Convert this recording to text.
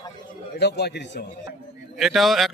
এটাও 35 টাকা। এটাও 1।